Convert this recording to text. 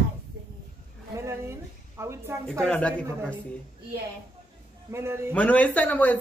Melanin? Are we thanks You call Black Hypocrisy? Yeah. Melody. Man, when it's talking about.